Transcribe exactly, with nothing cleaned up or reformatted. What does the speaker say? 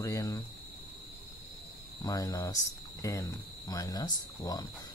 N minus n minus one.